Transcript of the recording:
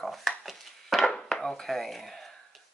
Okay.